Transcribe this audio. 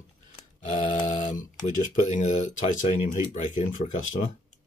We're just putting a titanium heatbreak in for a customer.